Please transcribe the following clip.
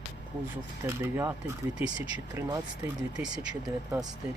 Кузов Т9, 2013, 2019.